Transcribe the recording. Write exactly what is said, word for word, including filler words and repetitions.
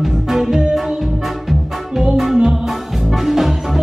Que debo con una.